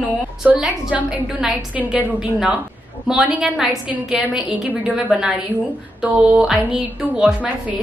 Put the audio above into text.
So let's jump into night skin care routine now. Morning and night skin care मैं एक ही video में बना रही हूँ, तो I need to wash my face.